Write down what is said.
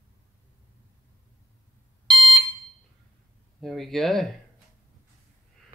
There we go.